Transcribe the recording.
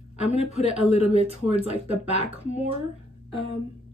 I'm gonna put it a little bit towards like the back more.